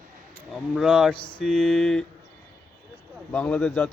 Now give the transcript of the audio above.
আমরা আসছি বাংলাদেশ জাতীয়।